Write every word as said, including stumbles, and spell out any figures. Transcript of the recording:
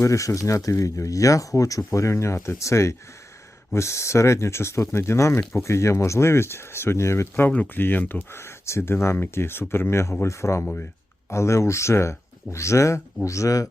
Вирішив зняти відео. Я хочу порівняти цей середньочастотний динамік, поки є можливість. Сьогодні я відправлю клієнту ці динаміки супер-мега вольфрамові. Але вже, вже, вже.